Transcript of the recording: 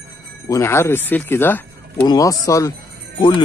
ونعري السلك ده ونوصل كل.